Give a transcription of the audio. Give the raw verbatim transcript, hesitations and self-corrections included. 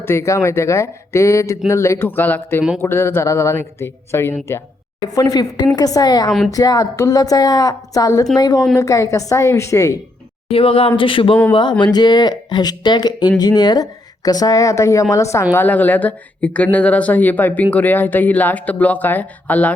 ते का माहिती आहे काय, ते तिथनं लई ठोका लागते, मग कुठे जरा जरा जरा निघते सळीनं त्या. आयफोन फिफ्टीन कसा आहे आमच्या अतुलचा, चालत नाही भावनं काय, कसा आहे विषय. हे बघा आमचे शुभम बाबा म्हणजे हॅशटॅग इंजिनियर कसा आहे. आता हे आम्हाला सांगायला लागल्यात, इकडनं जरासं हे पायपिंग करूया. इथं ही लास्ट ब्लॉक आहे, हा लास्ट.